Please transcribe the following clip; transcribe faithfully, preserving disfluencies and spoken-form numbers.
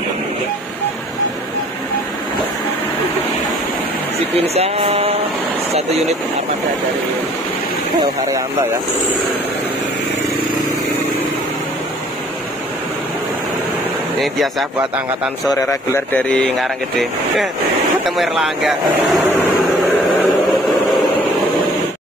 Si Quinsa satu unit armada dari Theo Haryanto ya. Ini biasa buat angkatan sore reguler dari Karanggede. Ketemu Erlangga.